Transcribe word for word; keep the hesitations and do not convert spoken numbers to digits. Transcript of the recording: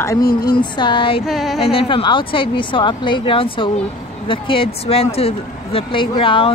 I mean inside. And then from outside we saw a playground, so the kids went to the playground.